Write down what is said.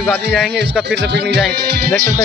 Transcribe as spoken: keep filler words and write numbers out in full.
युगादी जाएंगे, इसका फिर से पिकनिक जाएंगे। देख सकते हैं।